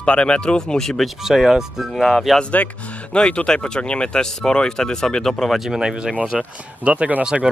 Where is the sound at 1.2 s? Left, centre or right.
Centre.